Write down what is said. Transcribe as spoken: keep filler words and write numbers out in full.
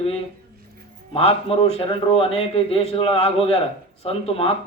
ಮಹಾತ್ಮರು ಶರಣರು ಅನೇಕ ಈ ದೇಶದೊಳಗೆ ಆಗಿ ಹೋಗ್ಯಾರ. ಸಂತು ಮಹಾತ್ಮ.